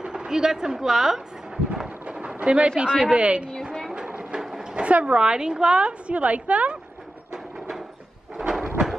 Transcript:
You got some gloves? They might be too big. Some riding gloves. Do you like them?